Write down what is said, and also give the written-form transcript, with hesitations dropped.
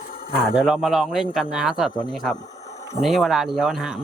เดี๋ยวเรามาลองเล่นกันนะฮะสำหรับตัวนี้ครับวันนี้เวลาเลี้ยวนะฮะ